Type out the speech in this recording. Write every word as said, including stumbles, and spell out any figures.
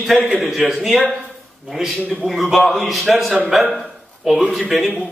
Terk edeceğiz. Niye? Bunu şimdi bu mübahı işlersem ben olur ki beni bu